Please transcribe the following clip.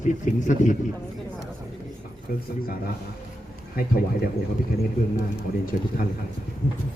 ที่สิงสถิต เครื่องสักการะ ให้ถวายแด่องค์พระพิฆเนศเบื้องหน้าขอเรียนเชิญทุกท่านเลยครับ